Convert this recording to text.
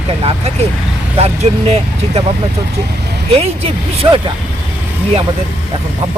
না থাকে তার জন্যে চিন্তাভাবনা চলছে। এই যে বিষয়টা নিয়ে আমাদের এখন ভাবনা।